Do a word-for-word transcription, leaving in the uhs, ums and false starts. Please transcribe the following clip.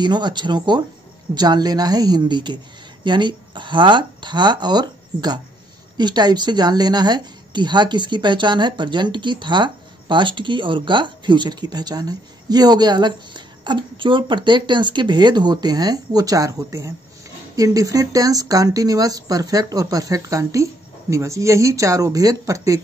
तीनों अक्षरों को जान लेना है हिंदी के, यानी हा, था और गा। इस टाइप से जान लेना है कि हा किसकी पहचान है, प्रेजेंट की, था पास्ट की और गा फ्यूचर की पहचान है। ये हो गया अलग। अब जो प्रत्येक टेंस के भेद होते हैं वो चार होते हैं, indefinite tense, continuous, perfect और परफेक्ट कंटिन्यूअस। यही चारों भेद प्रत्येक।